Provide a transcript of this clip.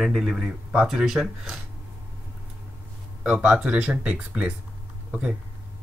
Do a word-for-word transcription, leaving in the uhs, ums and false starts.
And delivery, parturition, uh, parturition takes place. Okay.